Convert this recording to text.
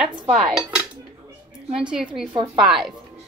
That's 5. 1, 2, 3, 4, 5.